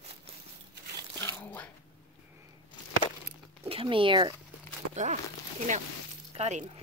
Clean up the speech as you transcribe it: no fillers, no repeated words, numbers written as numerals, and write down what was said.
Oh. Come here. Ah, came out. Got him.